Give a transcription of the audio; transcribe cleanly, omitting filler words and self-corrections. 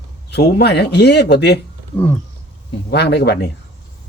สูมาหยังอีกว่าติ อืม ว่างได้กับบัดนี้